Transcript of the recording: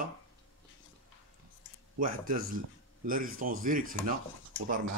واحد داز la résistance directe هنا ودار مع.